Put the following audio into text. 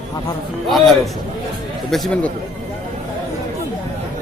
1800। তো বেচিবেন কত?